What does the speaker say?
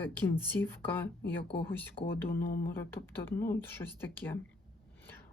Кінцівка якогось коду, номеру, тобто, ну, щось таке.